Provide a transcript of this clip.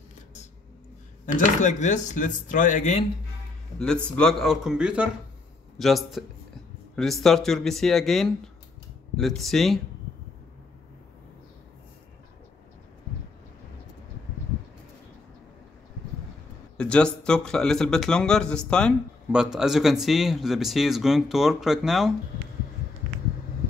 And just like this, let's try again. Let's plug our computer. Just restart your PC again. Let's see. It just took a little bit longer this time, but as you can see, the PC is going to work right now.